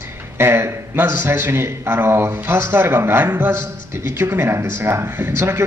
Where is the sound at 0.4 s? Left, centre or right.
Right.